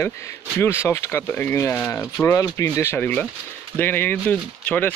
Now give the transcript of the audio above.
Pure soft floral প্রিন্টের শাড়িগুলো দেখেন, এখানে কিন্তু 6টা।